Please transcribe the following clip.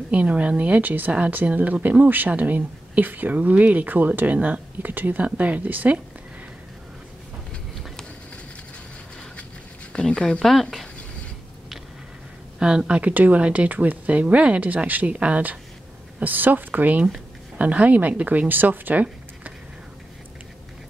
In around the edges, that adds in a little bit more shadowing. If you're really cool at doing that, you could do that there, you see? I'm going to go back, and I could do what I did with the red, is actually add a soft green, and how you make the green softer.